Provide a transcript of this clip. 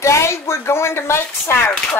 Today we're going to make sauerkraut.